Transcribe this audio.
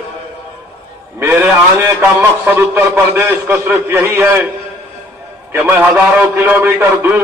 मेरे आने का मकसद उत्तर प्रदेश को सिर्फ यही है कि मैं हजारों किलोमीटर दूर।